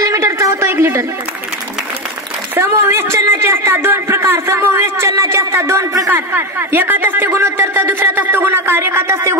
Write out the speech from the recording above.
मीटरचा होतो 1 लिटर. समोवेश चलनाचे असतात दोन प्रकार. समोवेश चलनाचे असतात दोन प्रकार. एकात असते गुणोत्तर तर दुसऱ्यात असतो गुणाकार. एकात असते.